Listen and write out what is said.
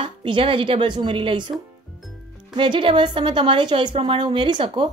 બીજા વેજીટેબલ્સ ઉમેરી લઈશું. વેજીટેબલ્સ તમે તમારી ચોઈસ પ્રમાણે ઉમેરી શકો.